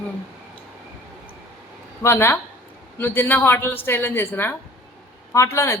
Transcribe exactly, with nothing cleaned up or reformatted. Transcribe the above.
బాగుందా? నువ్వు తిన్న హోటల్ స్టైల్లో చేసినా? హోటల్లోనే.